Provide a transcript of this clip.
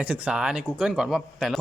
ศึกษาใน Google ก่อนว่าแต่ละ